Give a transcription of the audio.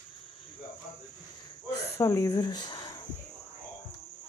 Só livros.